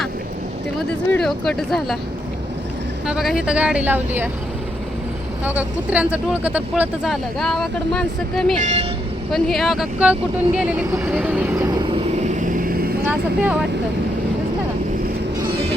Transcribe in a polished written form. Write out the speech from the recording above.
ते मध्येच video cut झाला. हा बघा, इथं गाडी लावली आहे. हो का, कुत्र्यांचं टोळकं तर पळत झालं. गावाकडं माणसं कमी, पण हे बघा, कळ कुठून गेलेली कुत्री दुनियाची आहेत. मग असं भ्या वाटतं. दिसलं का? तिथे?